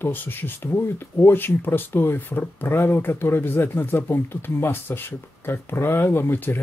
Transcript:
То существует очень простое правило, которое обязательно надо запомнить. Тут масса ошибок. Как правило, мы теряем.